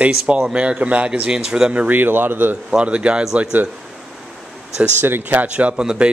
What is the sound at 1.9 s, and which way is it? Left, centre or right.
Speech, right.